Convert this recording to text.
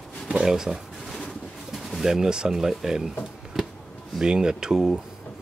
What else? Dampness, sunlight, and being a too